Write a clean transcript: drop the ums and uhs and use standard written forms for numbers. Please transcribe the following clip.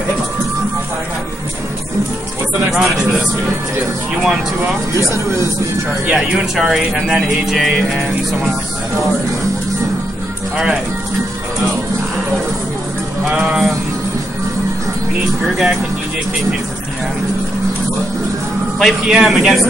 What's the next match for this game? You won 2-0? You said it was me and Chari. Yeah, you and Chari, and then AJ and someone else. Alright. We need Gurgak and DJKK for PM. Play PM against